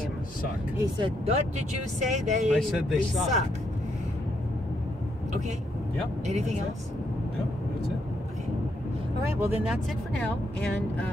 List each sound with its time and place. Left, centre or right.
0.7 s speech: right
2.5 s speech: centre
6.2 s speech: right
9.4 s speech: centre